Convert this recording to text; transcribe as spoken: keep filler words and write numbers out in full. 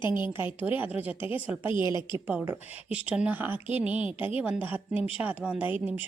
ತೆಂಗಿನಕಾಯಿ ತುರಿ, ಅದ್ರ ಜೊತೆಗೆ ಸ್ವಲ್ಪ ಏಲಕ್ಕಿ ಪೌಡ್ರು, ಇಷ್ಟನ್ನು ಹಾಕಿ ನೀಟಾಗಿ ಒಂದು ಹತ್ತು ನಿಮಿಷ ಅಥವಾ ಒಂದು ಐದು ನಿಮಿಷ.